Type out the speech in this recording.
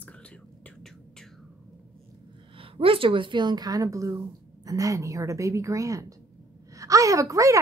Rooster was feeling kind of blue, and then he heard a baby grand. I have a great